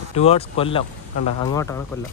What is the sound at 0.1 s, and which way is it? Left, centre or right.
Speech, centre.